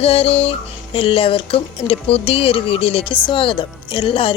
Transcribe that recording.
കൂട്ടുകാരെ, എല്ലാവർക്കും എന്റെ പുതിയൊരു വീഡിയോയിലേക്ക് സ്വാഗതം. എല്ലാവരും.